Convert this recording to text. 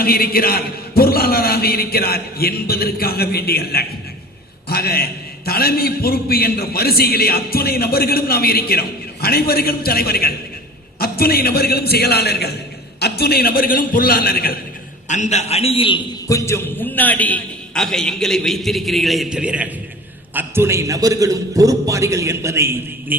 இருக்கிறார், பொருளாளராக இருக்கிறார் என்பதற்காக வேண்டி அல்ல. ஆக தலைமை பொறுப்பு என்ற வரிசையிலே அத்துணை நபர்களும் நாம் இருக்கிறோம். அனைவர்களும் தலைவர்கள், அத்துணை நபர்களும் செயலாளர்கள், அத்துணை நபர்களும் பொருளாளர்கள். அந்த அணியில் கொஞ்சம் முன்னாடி ஆக எங்களை வைத்திருக்கிறீர்களே தவிர அத்துணை நபர்களும் பொறுப்பாளிகள் என்பதை.